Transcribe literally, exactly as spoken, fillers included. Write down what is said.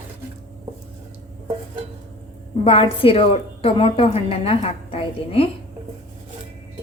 ಬಾಡಿಸಿರೋ tomato ಹಣ್ಣನ್ನು ಹಾಕ್ತಾ ಇದ್ದೀನಿ.